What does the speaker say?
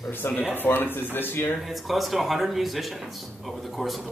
Or some of the performances this year? It's close to 100 musicians over the course of the